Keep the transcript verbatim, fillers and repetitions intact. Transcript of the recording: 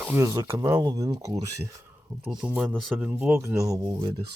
Слідкує за каналом, він в курсі. Тут у мене салінблок з нього був виліз.